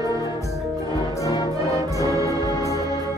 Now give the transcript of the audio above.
(no speech)